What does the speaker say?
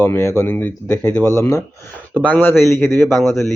আমি এখন ইংরেজিতে দেখাইতে পারলাম না, তো বাংলাতেই লিখে দিবে, বাংলাতে।